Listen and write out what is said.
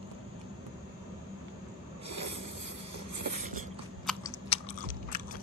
(no speech)